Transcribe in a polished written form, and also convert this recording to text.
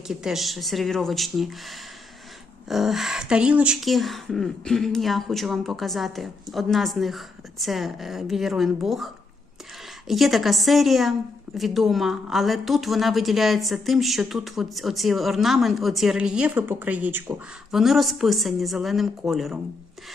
Такі теж сервіровочні тарілочки. Я хочу вам показати. Одна з них — це Villeroy Boch. Є така серія відома, але тут вона виділяється тим, що тут оці орнамент, оці рельєфи по краєчку, вони розписані зеленим кольором.